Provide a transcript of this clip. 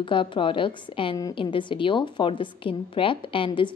Products, and in this video for the skin prep, and this